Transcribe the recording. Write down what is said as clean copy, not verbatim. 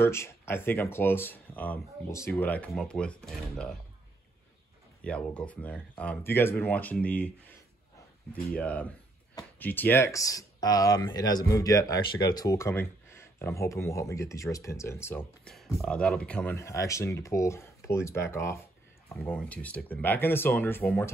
I think I'm close. We'll see what I come up with, and yeah, we'll go from there. If you guys have been watching the GTX, it hasn't moved yet. I actually got a tool coming that I'm hoping will help me get these wrist pins in. So that'll be coming. I actually need to pull these back off. I'm going to stick them back in the cylinders one more time.